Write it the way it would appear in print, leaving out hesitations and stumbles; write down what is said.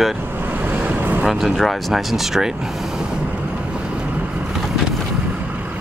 Good. Runs and drives nice and straight.